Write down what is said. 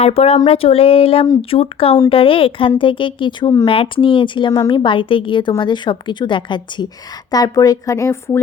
তারপর আমরা চলে এলাম জুট কাউন্টারে। এখান থেকে কিছু ম্যাট নিয়েছিলাম আমি, বাড়িতে গিয়ে তোমাদের সব কিছু দেখাচ্ছি। তারপর এখানে ফুল।